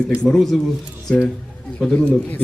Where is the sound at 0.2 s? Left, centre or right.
Centre.